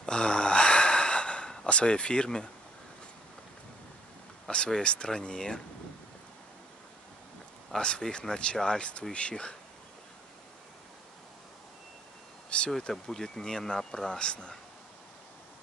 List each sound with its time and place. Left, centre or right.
0.0 s sigh: left
1.7 s speech: left
4.5 s speech: left
7.7 s speech: centre
12.4 s a sound: left
12.9 s speech: centre